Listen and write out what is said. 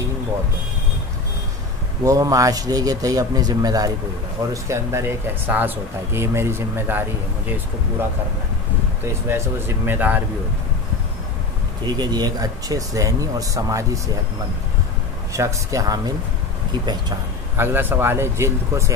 बहुत है, वो माशरे के तई अपनी ज़िम्मेदारी पूरी करे और उसके अंदर एक एहसास होता है कि ये मेरी ज़िम्मेदारी है, मुझे इसको पूरा करना है, तो इस वजह से वो ज़िम्मेदार भी होता है। ठीक है जी, एक अच्छे ज़हनी और समाजी सेहतमंद शख्स के हामिल की पहचान। अगला सवाल है, जिल्द को।